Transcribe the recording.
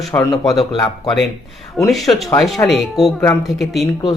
স্বর্ণপদক লাভ করেন। 1906 সালে কোগ্রাম থেকে 3 ক্রোশ।